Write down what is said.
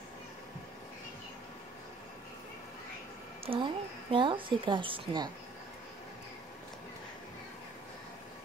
Rousey.